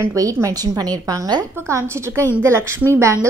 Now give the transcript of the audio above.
Wait mention பண்ணியிருப்பாங்க. இப்போ காமிச்சிட்டு இருக்க இந்த லக்ஷ்மி பேங்கிள்.